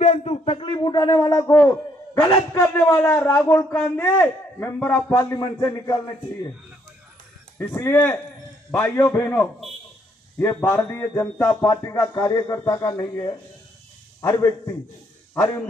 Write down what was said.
तू तकलीफ उठाने वाला को, गलत करने वाला Rahul Gandhi member of parliament से निकालना चाहिए। इसलिए भाइयों बहनों, ये भारतीय जनता पार्टी का कार्यकर्ता का नहीं है, हर व्यक्ति, हर।